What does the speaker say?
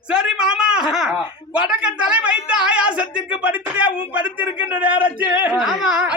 சரி மாமா, வடக்கு தலை வைத்து ஆயாசத்திற்கு படுத்ததே உன் படுத்திருக்கின்ற நேரத்தில். ஆமா.